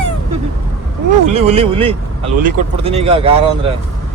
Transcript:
ಹುಲಿ ಹುಲಿ ಹುಲಿ, ಅಲ್ಲಿ ಹುಲಿ ಕೊಟ್ಬಿಡ್ತೀನಿ ಈಗ ಗಾರ ಅಂದ್ರೆ.